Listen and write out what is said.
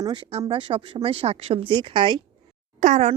মানুষ আমরা সবসময় শাকসবজি খাই, কারণ।